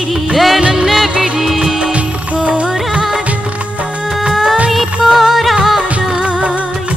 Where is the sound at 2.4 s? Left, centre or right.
Right.